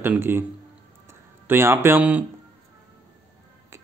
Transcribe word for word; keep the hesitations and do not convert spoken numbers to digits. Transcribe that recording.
की। तो यहाँ पे हम।